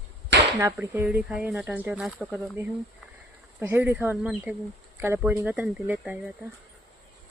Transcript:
ને આપણી હેવડી ખાઈએ ને અટાણે જો નાસ્તો કરવા બેહું, પણ હેવડી ખાવાનું મન થઈ ગયું. કાલે પોરી હતા ને તે લેતા આવ્યા હતા.